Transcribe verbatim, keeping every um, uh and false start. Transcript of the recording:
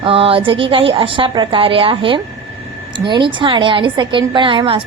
जे की काही अशा प्रकारे आहे आणि छान आहे. आणि सेकंड पण आहे.